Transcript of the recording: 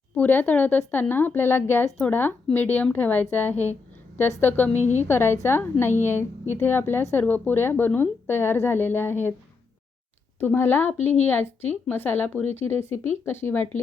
पुऱ्या तळत असताना आपल्याला गॅस थोडा मीडियम ठेवायचा आहे, जास्त कमीही करायचा नाही आहे. इथे आपल्या सर्व पुऱ्या बनवून तयार झालेल्या आहेत. तुम्हाला आपली ही आजची मसाला पुरीची रेसिपी कशी वाटली?